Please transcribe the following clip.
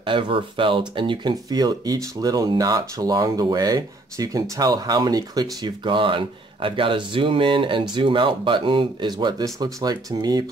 Ever felt, and you can feel each little notch along the way, so you can tell how many clicks you've gone. I've got a zoom in and zoom out button is what this looks like to me.